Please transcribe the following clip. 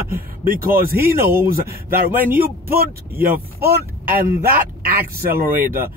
Because he knows that when you put your foot on that accelerator,